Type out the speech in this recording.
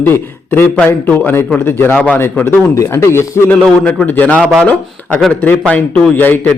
3.2 అనేటువంటిది జనాభా అనేటువంటిది ఉంది. అంటే ఎస్సీలలో ఉన్నటువంటి జనాభాలో అక్కడ 3.28.